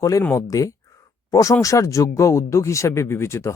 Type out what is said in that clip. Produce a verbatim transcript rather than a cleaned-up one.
মধ্যে প্রশংসার যোগ্য উদ্যোগ হিসেবে বিবেচিত।